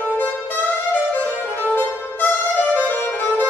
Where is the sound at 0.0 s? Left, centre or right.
Left.